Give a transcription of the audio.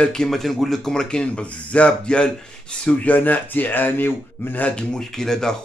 كما تنقول لكم راه كاينين بزاف ديال السجناء تيعانيو من هذا المشكل هذا.